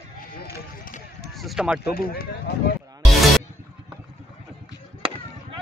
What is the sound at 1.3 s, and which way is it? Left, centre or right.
Speech, centre.